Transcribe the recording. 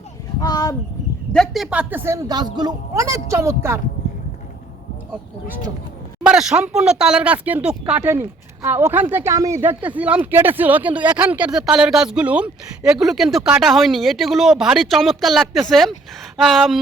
আর দেখতেই পাচ্তেছেন গাছগুলো অনেক চমৎকার। এবারে সম্পূর্ণ তালের গাছ কিন্তু কাটেনি। ওখান থেকে আমি দেখতেছিলাম কেটেছিল, কিন্তু এখানকার যে তালের গাছগুলো এগুলো কিন্তু কাটা হয়নি। এটিগুলো ভারী চমৎকার লাগতেছে।